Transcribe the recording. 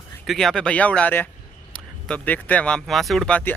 क्योंकि यहाँ पे भैया उड़ा रहे हैं, तो अब देखते हैं वहाँ से उड़ पाती है।